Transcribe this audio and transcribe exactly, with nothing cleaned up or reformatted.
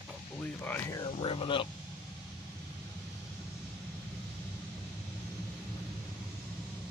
I believe I hear him revving up.